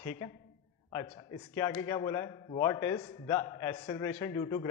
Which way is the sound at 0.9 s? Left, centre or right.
Centre.